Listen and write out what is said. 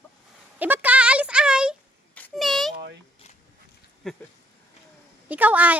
Eh, ba't ka aalis ay? Ni? Ikaw ay,